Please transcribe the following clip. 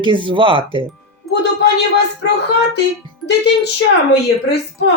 Звати. Буду, пані, вас прохати, дитинча моє приспати.